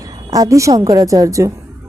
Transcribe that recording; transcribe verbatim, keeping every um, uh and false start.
আদি শঙ্করাচার্য।